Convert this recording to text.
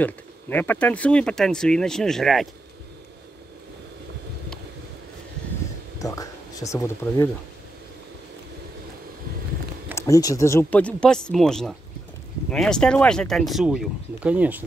Ну я потанцую, потанцую и начну жрать. Так, сейчас я воду проверю. Ричард, даже упасть можно. Ну я осторожно танцую. Ну конечно.